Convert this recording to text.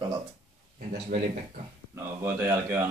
Pelata. Entäs Veli-Pekka? No voiton jälkeen on.